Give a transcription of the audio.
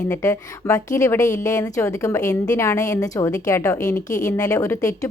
എന്നിട്ട് വക്കീൽ ഇവിടെ ഇല്ലേ എന്ന് ചോദിക്കുമ്പോൾ എന്തിനാണ് എന്ന് ചോദിക്കാട്ടോ. എനിക്ക് ഇന്നലെ ഒരു തെറ്റ്.